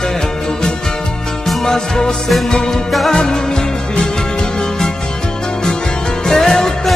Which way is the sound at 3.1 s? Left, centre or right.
Left.